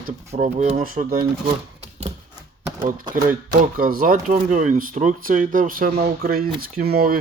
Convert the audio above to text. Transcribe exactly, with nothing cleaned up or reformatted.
Пробуємо швиденько відкрити, показати вам його. Інструкція йде все на українській мові.